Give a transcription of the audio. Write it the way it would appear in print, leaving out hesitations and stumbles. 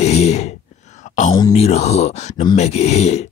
Hit. I don't need a hook to make it hit.